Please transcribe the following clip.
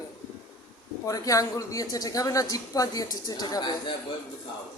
পরে কি আঙ্গুল দিয়ে চেটে খাবে না জিব্বা দিয়ে চেটে খাবে?